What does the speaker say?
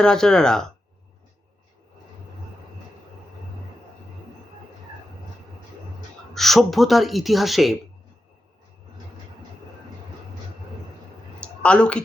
রাজারা সভ্যতার ইতিহাসে আলোকিত।